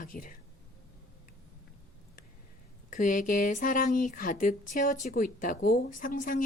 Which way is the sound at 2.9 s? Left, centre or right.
Left.